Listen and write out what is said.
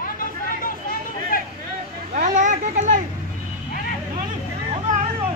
لے لے اگے کلا ہی۔